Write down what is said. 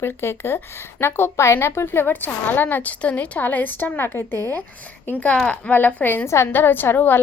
Cake. నాకు pineapple flavour చాలా నచ్చుతుంది, చాలా ఇష్టం నాకైతే. ఇంకా వాళ్ళ ఫ్రెండ్స్ అందరు వచ్చారు. వాళ్ళ.